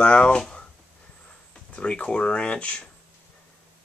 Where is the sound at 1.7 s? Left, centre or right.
Left.